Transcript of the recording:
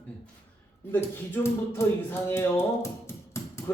근데 기준부터 이상해요.